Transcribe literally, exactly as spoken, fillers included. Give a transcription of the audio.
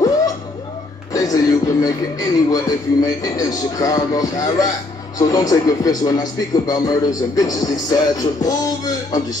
They say you can make it anywhere if you make it in Chicago. All right. So don't take offense when I speak about murders and bitches, et cetera. I'm just.